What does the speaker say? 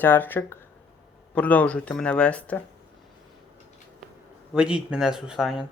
Тярчик. Продовжуйте мене вести. Ведіть мене, Сусанін.